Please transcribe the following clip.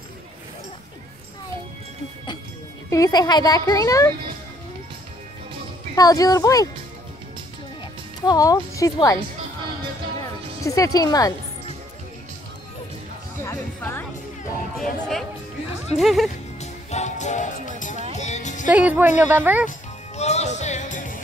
Hi. Can you say hi back, Karina? How old's your little boy? 2.5. Oh, she's 1. She's 15 months. Having fun? You dancing? Do you want to play? So he was born in November?